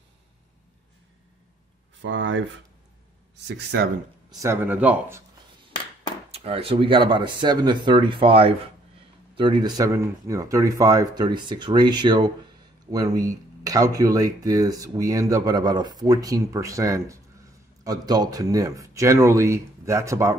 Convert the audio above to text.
5, 6, 7, 7 adults. All right, so we got about a 7 to 35, 30 to 7, 35, 36 ratio. When we calculate this, we end up at about a 14% adult to nymph. Generally, that's about